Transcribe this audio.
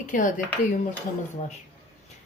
2 adet de yumurtamız var.